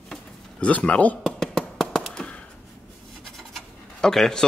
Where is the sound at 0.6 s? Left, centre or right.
Left.